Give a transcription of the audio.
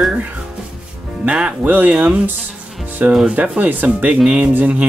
Matt Williams. So definitely some big names in here.